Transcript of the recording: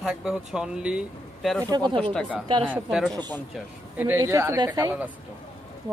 থাকবে হচ্ছে অনলি 1350 টাকা। 1350। এটা এই যে আরেকটা কালার আছে তো।